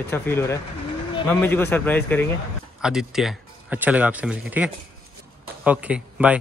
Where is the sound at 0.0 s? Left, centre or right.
Centre.